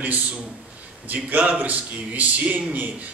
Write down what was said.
Лесу. Декабрьские, весенние.